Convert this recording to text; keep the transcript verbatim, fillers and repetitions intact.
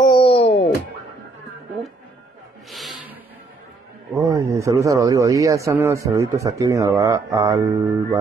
Uy, saludos a Rodrigo Díaz, amigos, saluditos a Kevin Alvarado.